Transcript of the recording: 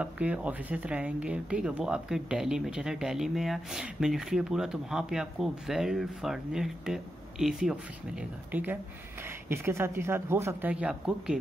आपके ऑफिसेस रहेंगे, ठीक है, वो आपके दिल्ली में, जैसे दिल्ली में है मिनिस्ट्री है पूरा, तो वहाँ पे आपको well furnished AC office मिलेगा, ठीक है। इसके साथ ही साथ हो सकता है कि आपको